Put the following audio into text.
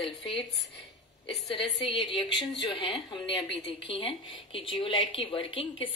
Sulphates. इस तरह से ये रिएक्शंस जो हैं हमने अभी देखी हैं कि जिओलाइट की वर्किंग किस